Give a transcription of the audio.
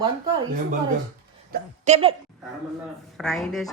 બંધ કર, ઈ શું કરે છે? ટેબ્લેટ. ફ્રાઈડે.